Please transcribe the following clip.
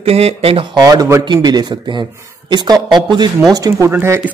हैं and hard working भी ले सकते हैं। इसका opposite most important है।